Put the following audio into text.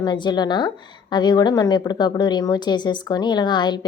మధ్యలోన, అవి కూడా మనం ఎప్పటికప్పుడు రిమూవ్ చేసేసుకొని ఇలాగ ఆయిల్.